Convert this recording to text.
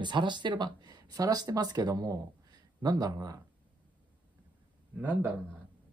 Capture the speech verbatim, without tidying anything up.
晒してるま、晒してますけども、なんだろうな。なんだろうな。